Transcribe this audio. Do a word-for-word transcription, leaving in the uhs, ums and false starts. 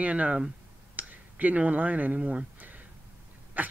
Um, getting online anymore.